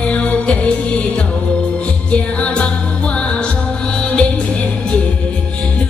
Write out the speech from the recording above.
Cây cầu cha bắt qua sông để mẹ về.